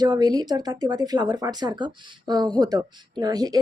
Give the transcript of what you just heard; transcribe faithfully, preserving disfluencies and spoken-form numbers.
जेव्हा वेली चढतात तेव्हा ते फ्लावर पाटसारखं होतं. ही.